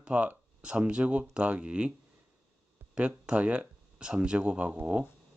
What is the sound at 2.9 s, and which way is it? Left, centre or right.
Speech, centre.